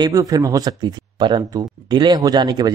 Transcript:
Debut film हो सकती थी, परंतु डिले हो जाने की वजह।